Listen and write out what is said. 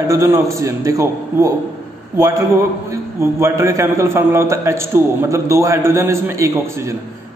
Hydrogen और oxygen. देखो वो वाटर का केमिकल फार्मूला होता है H2O, मतलब दो हाइड्रोजन इसमें एक ऑक्सीजन।